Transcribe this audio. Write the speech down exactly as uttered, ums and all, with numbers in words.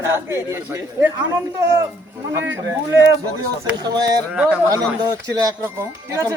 এই আনন্দ মানে ভুলে। যদিও সেই সময়ের আনন্দ ছিল একরকম, এখন।